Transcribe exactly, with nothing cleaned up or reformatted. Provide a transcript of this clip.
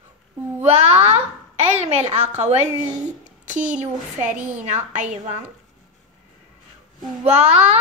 والملعقة والكيلو فرينة أيضا. و.